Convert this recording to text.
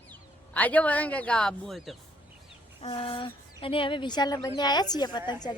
આજે પતંગ ચગાવવા આવવું હતો. અને અમે વિશાલના બંને આવ્યા છીએ પતંગ.